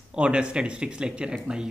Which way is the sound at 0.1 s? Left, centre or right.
Right.